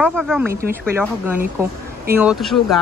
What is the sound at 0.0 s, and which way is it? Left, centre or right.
Speech, centre.